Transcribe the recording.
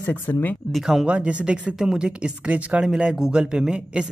Section में दिखाऊंगा। जैसे देख सकते हैं मुझे एक स्क्रैच कार्ड मिला है गूगल पे में। इस